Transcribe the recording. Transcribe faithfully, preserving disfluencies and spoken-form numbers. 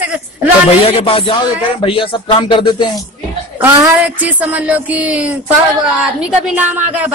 तो भैया के पास जाओ, ये कहें भैया सब काम कर देते हैं। और हर एक चीज समझ लो कि आदमी का भी नाम आ गया।